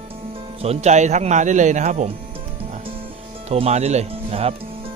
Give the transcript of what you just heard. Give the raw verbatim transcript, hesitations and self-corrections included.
สนใจทักมาได้เลยนะครับผม โทรมาได้เลยนะครับ